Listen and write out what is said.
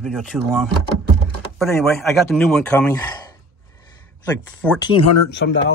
Video too long. But anyway, I got the new one coming. It's like $1,400 and some.